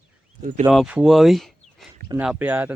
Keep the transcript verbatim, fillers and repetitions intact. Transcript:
તો પેલામાં ફૂ આવી અને આપણે આ.